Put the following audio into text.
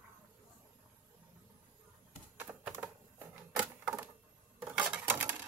(no speech)